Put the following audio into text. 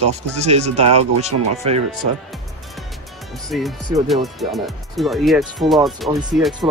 Off, because this is a Dialga, which is one of my favorites. So we'll see what deal we can get on it. So we got EX full arts, obviously EX full.